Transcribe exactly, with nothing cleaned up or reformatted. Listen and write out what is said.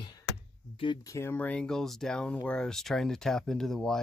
Good camera angles down where I was trying to tap into the wire.